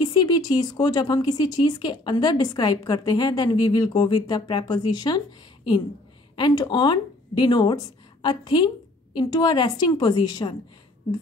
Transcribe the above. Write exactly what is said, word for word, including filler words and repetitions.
किसी भी चीज़ को जब हम किसी चीज़ के अंदर डिस्क्राइब करते हैं, then we will go with the preposition in. And on denotes a thing into a resting position.